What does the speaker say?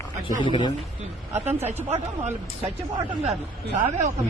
అతను చచ్చిపోవటం కాదు, చావే ఒక.